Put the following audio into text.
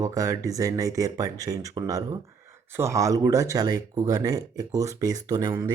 ఒక డిజైన్ అయితే ఏర్పాటు చేయించుకున్నారు. సో హాల్ కూడా చాలా ఎక్కువగానే ఎక్కువ స్పేస్తోనే ఉంది.